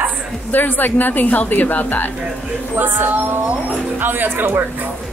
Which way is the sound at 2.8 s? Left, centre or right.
Right.